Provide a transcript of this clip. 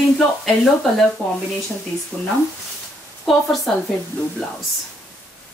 దీంట్లో yellow colour combination తీసుకున్నాం, copper sulphate blue blouse.